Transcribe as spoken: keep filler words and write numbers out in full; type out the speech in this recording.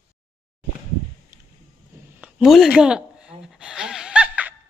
Bulaga!